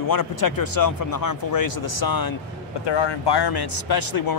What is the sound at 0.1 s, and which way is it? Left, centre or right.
A man's voice, left.